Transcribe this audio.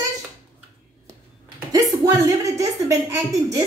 This one living a distance been acting distant.